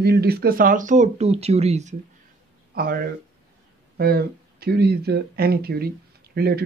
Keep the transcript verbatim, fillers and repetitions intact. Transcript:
We will discuss also two theories, or uh, theories, uh, any theory related.